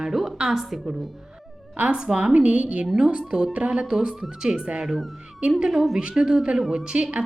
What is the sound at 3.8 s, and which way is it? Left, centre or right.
Speech, right.